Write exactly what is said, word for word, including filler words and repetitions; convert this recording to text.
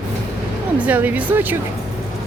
Вон взяли візочок.